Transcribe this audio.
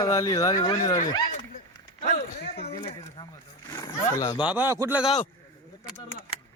झाली झाली, दोन्ही झाली. चला बाबा, कुठलं गाव?